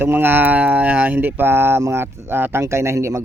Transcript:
Itong mga hindi pa mga tangkay na hindi.